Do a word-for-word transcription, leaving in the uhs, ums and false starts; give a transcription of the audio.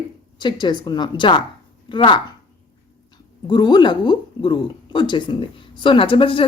Check చేసుకున్నాం. జా రా, గురువు లఘువు గురువు వచ్చేసింది. సో నచబచ.